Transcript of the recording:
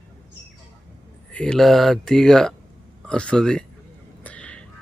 ఇలా తీగ వస్తుంది.